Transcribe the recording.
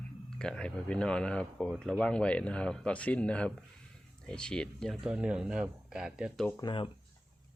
ก็ให้พ่อพี่น้องนะครับโปรดระวังไว้นะครับวัคซีนนะครับ ให้ฉีดอย่างต่อเนื่องนะครับ การ์ดอย่าตกนะครับ